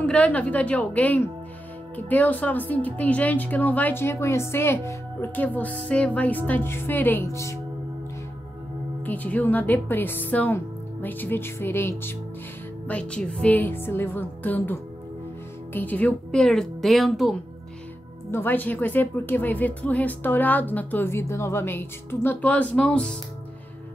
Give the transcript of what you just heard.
Grande na vida de alguém, que Deus falava assim que tem gente que não vai te reconhecer porque você vai estar diferente. Quem te viu na depressão vai te ver diferente, vai te ver se levantando. Quem te viu perdendo não vai te reconhecer porque vai ver tudo restaurado na tua vida novamente, tudo nas tuas mãos.